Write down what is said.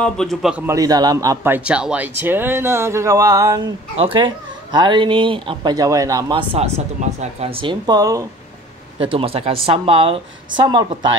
Berjumpa kembali dalam Apai Jawai Channel, kawan. Okey, hari ini Apai Jawai nak masak satu masakan simple, iaitu masakan sambal, sambal petai.